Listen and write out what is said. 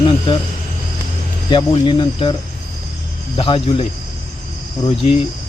नंतर त्या बोलणीनंतर 10 जुलै रोजी.